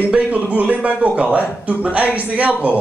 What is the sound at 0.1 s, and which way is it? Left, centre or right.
A man's voice, right.